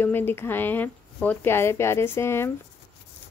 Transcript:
में दिखाए हैं, बहुत प्यारे प्यारे से हैं।